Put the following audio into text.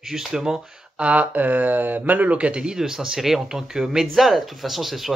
justement à Manuel Locatelli de s'insérer en tant que mezzala. De toute façon, c'est